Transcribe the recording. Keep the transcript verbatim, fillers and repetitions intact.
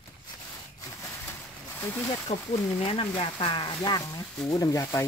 ไปที่เฮ็ดข้าวปุ้นนี่แม่น้ำยาปลาย่างไหม โอ้น้ำยาปลา